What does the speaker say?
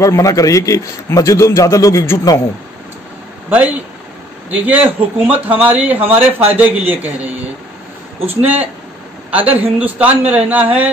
मना कर रही है कि मस्जिदों में ज़्यादा लोग एकजुट ना हो। भाई देखिए, हुकूमत हमारी हमारे फ़ायदे के लिए कह रही है। उसने अगर हिंदुस्तान में रहना है।